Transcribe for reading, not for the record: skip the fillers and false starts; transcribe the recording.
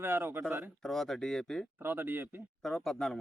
6 ఒకటిసారి, తర్వాత డిఏపి, తర్వాత డిఏపి, తర్వాత 14.